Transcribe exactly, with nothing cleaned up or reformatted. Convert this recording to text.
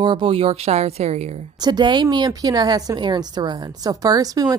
Adorable Yorkshire Terrier. Today, me and Peanut had some errands to run. So first we went